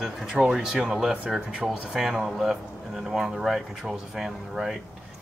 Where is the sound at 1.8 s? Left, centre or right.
Centre.